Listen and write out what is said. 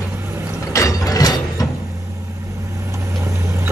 (no speech)